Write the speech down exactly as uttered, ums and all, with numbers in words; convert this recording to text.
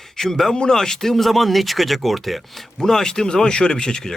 Şimdi ben bunu açtığım zaman ne çıkacak ortaya? Bunu açtığım zaman şöyle bir şey çıkacak.